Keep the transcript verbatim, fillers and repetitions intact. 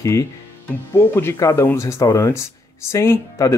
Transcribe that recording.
Aqui um pouco de cada um dos restaurantes, sem estar.